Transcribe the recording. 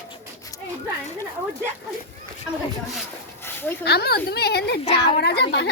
আম্মু, তুমি এখানে যাও, ওরা যা।